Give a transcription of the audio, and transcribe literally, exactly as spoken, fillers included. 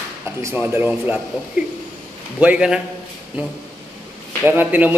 At least mga dalawang flat. Okay. Buhay ka na, no? Kaya nga tinan mo.